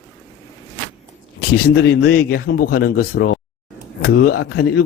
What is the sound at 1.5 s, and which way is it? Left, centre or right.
Speech, left.